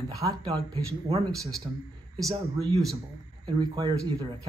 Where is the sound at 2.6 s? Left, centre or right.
Centre.